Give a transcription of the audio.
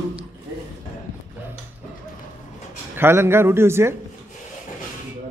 খাইলেন গা, রুটি হয়েছে।